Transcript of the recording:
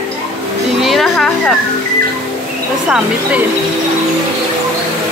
อย่างนี้นะคะแบบ เป็นสามมิติ